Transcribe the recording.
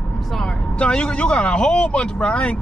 I'm sorry. Tanya, you got a whole bunch of fries.